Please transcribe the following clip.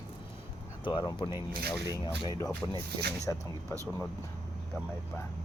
Ato aron po ning lingaw-lingaw kay duha po ni kini isa atong gipasunod gamay pa.